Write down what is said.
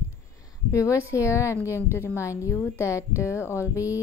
Viewers, here I'm going to remind you that always